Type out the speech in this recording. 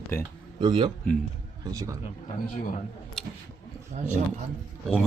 네. 여기요? 음. 1시간. 1시간. 1시간 반?